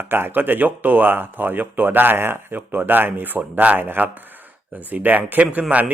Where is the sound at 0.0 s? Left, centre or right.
Right.